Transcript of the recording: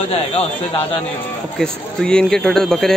हो जाएगा, उससे ज़्यादा नहीं होगा। ओके, तो ये इनके टोटल बकरे।